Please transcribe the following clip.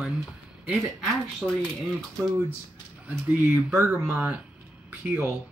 It actually includes the bergamot peel.